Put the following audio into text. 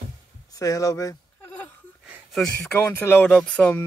Say hello, babe. Hello. So she's going to load up some